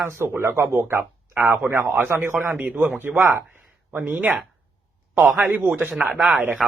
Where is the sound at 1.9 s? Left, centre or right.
Right.